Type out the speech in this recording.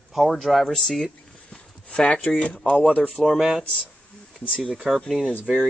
Power driver's seat, factory all-weather floor mats. You can see the carpeting is very